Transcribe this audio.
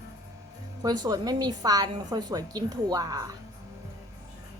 คนสวยไม่มีฟัน คนสวยกินถั่ว